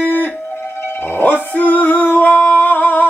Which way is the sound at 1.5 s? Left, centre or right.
Left.